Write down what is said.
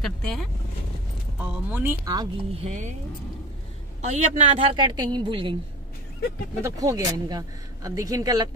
करते हैं। और मोनी आ गई है और ये अपना आधार कार्ड कहीं भूल गई, मतलब खो गया इनका। अब देखिए इनका लग।